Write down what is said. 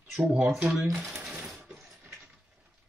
To håndfulde, ikke?